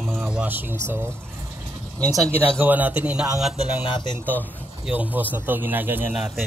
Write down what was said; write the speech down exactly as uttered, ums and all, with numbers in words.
Mga washing. So minsan ginagawa natin, inaangat na lang natin to, yung hose na to, ginaganyan natin.